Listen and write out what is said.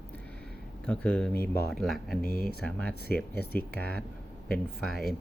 ก็คือมีบอร์ดหลักอันนี้สามารถเสียบ SD card เป็นไฟล์